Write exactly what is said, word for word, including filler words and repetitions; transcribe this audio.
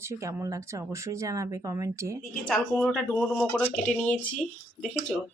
কেমন লাগছে অবশ্যই জানাবে কমেন্টে। এদিকে চাল কুমড়োটা ডুমো ডুমো করে কেটে নিয়েছি, দেখেছো?